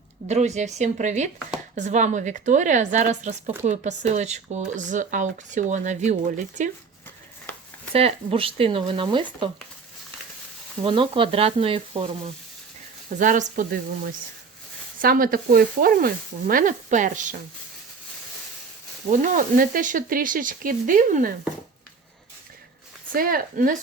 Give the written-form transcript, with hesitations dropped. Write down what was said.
Друзі, всім привіт! З вами Вікторія. Зараз розпакую посилочку з аукціона Віоліті. Це бурштинове намисто, воно квадратної форми. Зараз подивимось. Саме такої форми в мене вперше. Воно не те, що трішечки дивне, це не